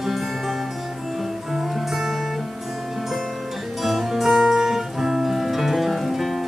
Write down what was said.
(no speech)